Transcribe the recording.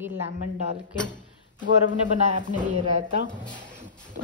Lemon डाल के। गौरव ने बनाया अपने लिए रायता।